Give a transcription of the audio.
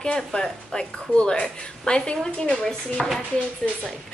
But like cooler. My thing with university jackets is like